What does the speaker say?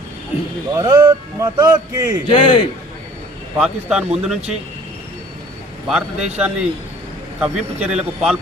భారత్ మాతా key జై. పాకిస్తాన్ ముందు నుంచి భారతదేశాన్ని కవ్వింపు చర్యలకు.